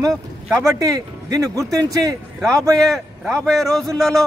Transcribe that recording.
కాబట్టి దీన్ని గుర్తించి రాబోయే రోజులలో.